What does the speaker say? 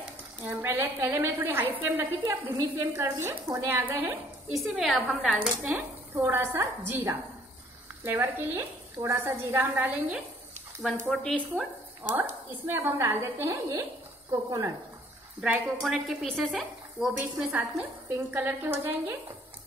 पहले मैं थोड़ी हाई फ्लेम रखी थी, अब धीमी फ्लेम कर दिए, होने आ गए हैं। इसी में अब हम डाल देते हैं थोड़ा सा जीरा, फ्लेवर के लिए थोड़ा सा जीरा हम डालेंगे 1/4 टीस्पून। और इसमें अब हम डाल देते हैं ये coconut, dry coconut के पीसेस है, वो भी इसमें साथ में पिंक कलर के हो जाएंगे।